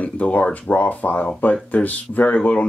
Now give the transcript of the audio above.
The large raw file, but there's very little